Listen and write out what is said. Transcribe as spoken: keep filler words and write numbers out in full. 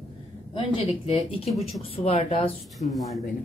Öncelikle iki buçuk su bardağı sütüm var benim.